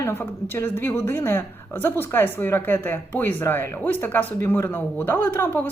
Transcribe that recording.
Через 2 години запускає свої ракети по Ізраїлю. Ось така собі мирна угода. Але Трампа.